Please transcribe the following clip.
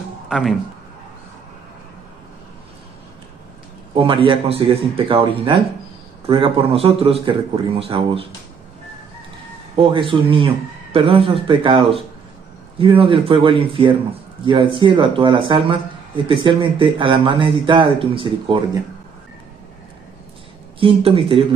Amén. Oh María concebida sin pecado original, ruega por nosotros que recurrimos a vos. Oh Jesús mío, perdona nuestros pecados, líbranos del fuego del infierno, lleva al cielo a todas las almas, especialmente a las más necesitadas de tu misericordia. Quinto misterio.